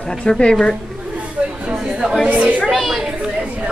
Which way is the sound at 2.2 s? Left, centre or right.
Right.